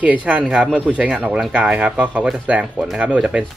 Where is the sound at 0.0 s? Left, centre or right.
Right.